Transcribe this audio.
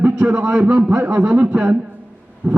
Bütçede ayrılan pay azalırken.